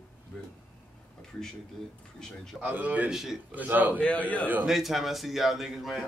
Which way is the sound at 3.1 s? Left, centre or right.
Centre.